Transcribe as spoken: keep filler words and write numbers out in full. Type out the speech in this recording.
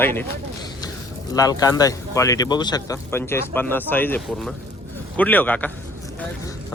काही नाही. लाल कांदा आहे, क्वालिटी बघू शकता. पंचेचाळीस पन्नास साईज आहे पूर्ण. कुठले हो काका?